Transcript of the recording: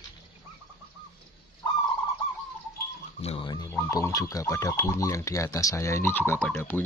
Loh, ini mumpung juga pada bunyi yang di atas saya ini juga pada bunyi.